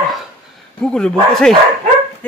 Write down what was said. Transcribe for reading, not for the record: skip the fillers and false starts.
कुकुरहरू भुक्दैछ है।